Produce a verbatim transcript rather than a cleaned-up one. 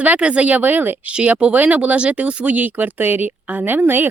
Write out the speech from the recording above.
Свекри заявили, що я повинна була жити у своїй квартирі, а не в них.